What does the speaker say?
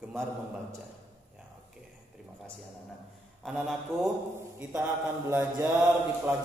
Gemar membaca. Ya, oke. Terima kasih anak-anak. Anak-anakku, kita akan belajar di pelajaran.